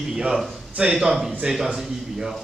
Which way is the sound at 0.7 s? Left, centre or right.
Right.